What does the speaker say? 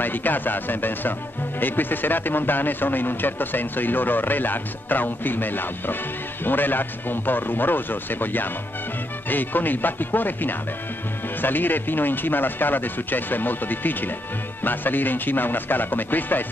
Di casa a Saint-Vincent e queste serate mondane sono in un certo senso il loro relax tra un film e l'altro. Un relax un po' rumoroso, se vogliamo. E con il batticuore finale. Salire fino in cima alla scala del successo è molto difficile, ma salire in cima a una scala come questa è